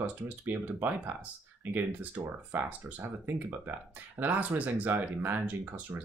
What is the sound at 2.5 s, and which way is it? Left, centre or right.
Speech, right.